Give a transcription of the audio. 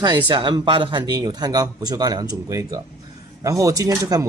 看一下 M8的焊钉有碳钢和不锈钢两种规格。然后今天这块。